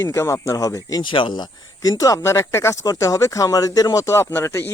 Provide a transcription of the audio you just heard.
Income আপনার হবে ইনশাআল্লাহ। কিন্তু আপনার একটা কাজ করতে হবে, খামারিদের মতো আপনার একটা।